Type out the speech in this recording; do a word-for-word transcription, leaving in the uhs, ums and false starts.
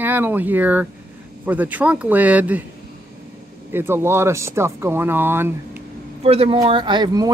Panel here for the trunk lid. It's a lot of stuff going on. Furthermore, I have more.